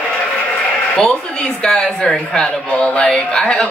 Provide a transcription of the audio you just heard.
Both of these guys are incredible. Like, I have